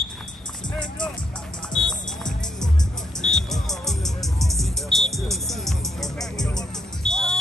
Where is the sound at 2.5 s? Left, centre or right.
Centre.